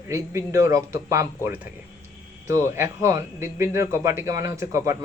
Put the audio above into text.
হৃৎপিণ্ড রক্ত পাম্প করে থাকে। তো এখন হৃৎপিণ্ডের কপাটিকা মানে হচ্ছে কপাট।